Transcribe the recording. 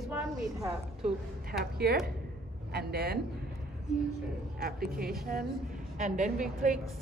One we have to tap here and then application, and then we click.